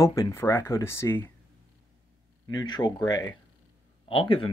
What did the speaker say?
Open for Echo to see. Neutral gray. I'll give him.